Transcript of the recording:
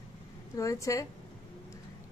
রয়েছে।